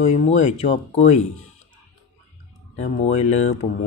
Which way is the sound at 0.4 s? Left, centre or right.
Left.